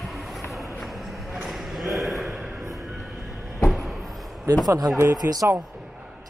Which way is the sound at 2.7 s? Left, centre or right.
Centre.